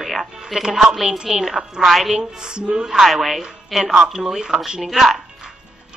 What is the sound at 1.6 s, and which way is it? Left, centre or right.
Speech, centre.